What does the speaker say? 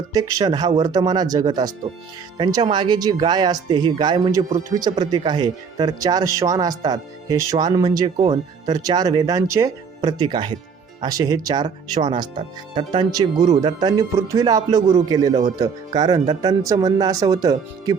प्रत्येक क्षण हा वर्तमानात जगत असतो. त्यांच्या मागे जी गाय असते, ही गाय म्हणजे पृथ्वीचं प्रतीक आहे. तर चार श्वान असतात. हे श्वान म्हणजे कोण? तर चार वेदांचे प्रतीक आहेत. असे हे चार श्वान असतात. दत्तांचे गुरु, दत्तांनी पृथ्वीला आपलं गुरु केलेलं होतं. कारण दत्तांचं म्हणणं असं होतं की